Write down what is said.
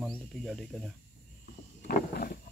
Tapi gak ada ikannya.